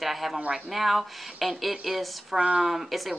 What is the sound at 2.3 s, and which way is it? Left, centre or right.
Speech, centre.